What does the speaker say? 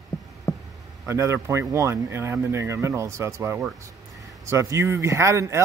Another 0.1, and I have the indigo mineral, so that's why it works. So if you had an